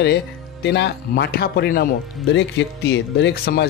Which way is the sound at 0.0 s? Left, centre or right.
Left.